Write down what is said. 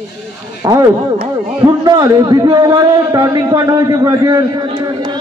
Out. সুন্দর, এই দ্বিতীয় ওভারে টার্নিং পয়েন্ট হয়েছে ম্যাচের।